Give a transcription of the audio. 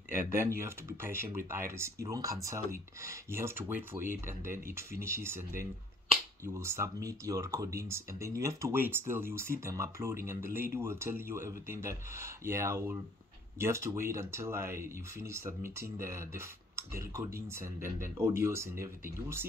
And then you have to be patient with Iiris. You don't cancel it. You have to wait for it, and then it finishes, and then you will submit your recordings, and then you have to wait still. You see them uploading, and the lady will tell you everything that, yeah, I will. You have to wait until you finish submitting the recordings and then audios and everything. You will see.